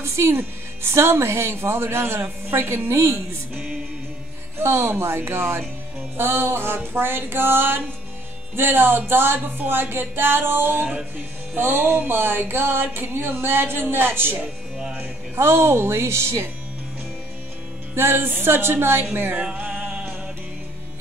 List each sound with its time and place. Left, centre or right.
0.0 s music: right
0.9 s a man's voice: right
3.5 s music: right
4.6 s a man's voice: right
6.1 s music: right
10.8 s music: right
11.1 s music: right
15.3 s a man's voice: right
17.9 s music: right
19.3 s music: right